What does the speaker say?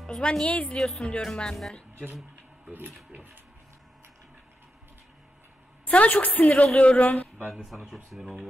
O zaman niye izliyorsun diyorum ben de. Canım öyle istiyor. Sana çok sinir oluyorum. Ben de sana çok sinir oluyorum.